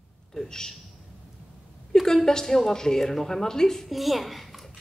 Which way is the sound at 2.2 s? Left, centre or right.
Centre.